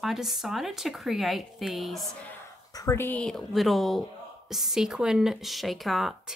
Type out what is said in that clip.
I decided to create these pretty little sequin shaker